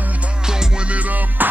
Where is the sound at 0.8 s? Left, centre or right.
Right.